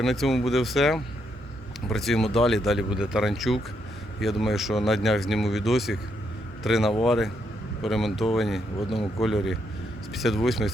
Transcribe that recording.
На цьому буде все. Працюємо далі. Далі буде Таранчук. Я думаю, що на днях зніму відосик. Три навари поремонтовані в одному кольорі з 58.